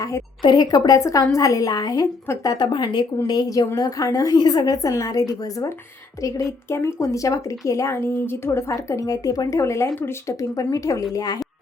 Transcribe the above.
आहे. तर हे कपड्याचं काम झालेलं आहे. फक्त आता भांडे कुंडे, जेवणं खाणं हे सगळं चालणार आहे दिवसभर. तर इकडे इतक्या मी कोंदीच्या भाकरी केल्या आणि जी थोडंफार कणिक आहे ते पण ठेवलेलं आहे आणि थोडी स्टफिंग पण मी ठेवलेली आहे.